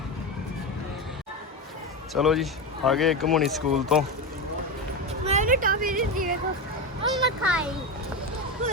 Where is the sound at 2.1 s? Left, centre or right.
Centre.